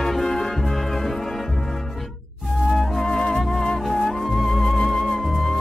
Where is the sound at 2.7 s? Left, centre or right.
Centre.